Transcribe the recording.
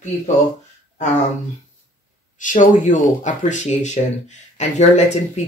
People show you appreciation, and you're letting people.